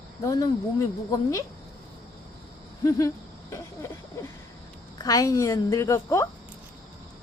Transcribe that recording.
너는 몸이 무겁니? 가인이는 늙었고?